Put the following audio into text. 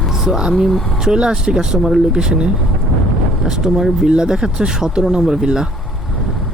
So আমি চলে আসছি কাস্টমারের লোকেশনে। কাস্টমারের ভিল্লা দেখাচ্ছে 17 নম্বর ভিল্লা।